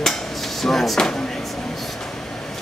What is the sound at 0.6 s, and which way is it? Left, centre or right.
Speech, centre.